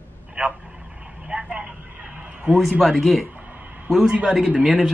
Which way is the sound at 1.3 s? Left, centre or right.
Centre.